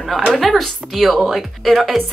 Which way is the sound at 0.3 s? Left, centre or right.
Centre.